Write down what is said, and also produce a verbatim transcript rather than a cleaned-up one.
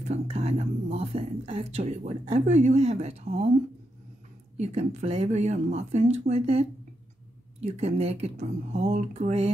Different kind of muffins. Actually, whatever you have at home, you can flavor your muffins with it. You can make it from whole grain.